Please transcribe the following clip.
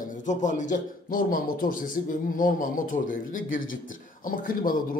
Kendini toparlayacak. Normal motor sesi ve normal motor devrine gelecektir. Ama klimada durum